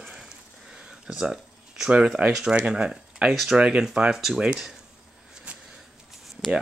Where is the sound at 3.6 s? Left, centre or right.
Centre.